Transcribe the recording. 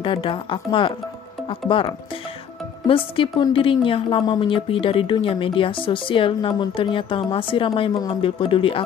Dada Akbar. Meskipun dirinya lama menyepi dari dunia media sosial, namun ternyata masih ramai mengambil peduli.